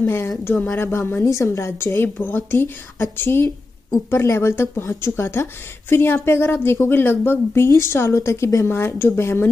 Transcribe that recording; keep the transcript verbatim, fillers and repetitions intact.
जो हमारा बहमनी साम्राज्य है ये बहुत ही अच्छी ऊपर लेवल तक पहुंच चुका था। फिर यहाँ पे अगर आप देखोगे लगभग बीस सालों तक की बहमा जो बहमनी।